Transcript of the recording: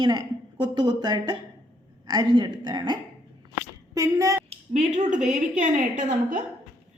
ഇങ്ങനെ കൊത്തു കൊത്തായിട്ട് അരിഞ്ഞെടുത്താണ്. പിന്നെ ബീട്രൂട്ട് വേവിക്കാനായിട്ട് നമുക്ക്